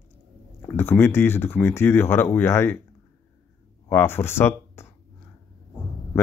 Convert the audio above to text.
Dukumentigiisa dukumentiyadii hore uu yahay. Waa fursad.